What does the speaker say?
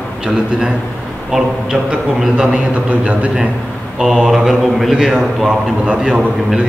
चलते जाएं और जब तक वो मिलता नहीं है तब तक जाते जाएं, और अगर वो मिल गया तो आपने बता दिया होगा कि मिल।